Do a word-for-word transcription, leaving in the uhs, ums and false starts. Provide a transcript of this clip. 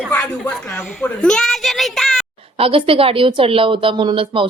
मी अजून इथं. अगस्त्य गाडीवर चढला होता, म्हणूनच मावशी.